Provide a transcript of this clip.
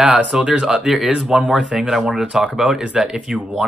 Yeah, so there is one more thing that I wanted to talk about, is that if you want